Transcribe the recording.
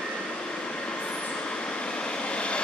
(no speech)